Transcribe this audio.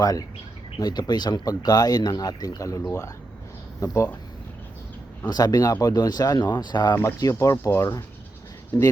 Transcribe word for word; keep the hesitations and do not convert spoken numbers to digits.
No, ito po isang pagkain ng ating kaluluwa. No po. Ang sabi nga po doon sa ano, sa Matthew four four, hindi.